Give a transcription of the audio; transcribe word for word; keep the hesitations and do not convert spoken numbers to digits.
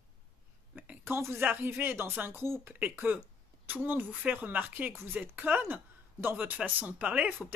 Mais quand vous arrivez dans un groupe et que tout le monde vous fait remarquer que vous êtes conne dans votre façon de parler, il faut peut-être